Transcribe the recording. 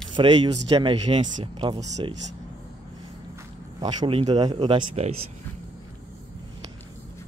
Freios de emergência para vocês. Acho lindo o da S10.